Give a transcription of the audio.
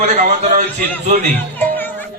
गावाचं नाव आहे चिंचोली.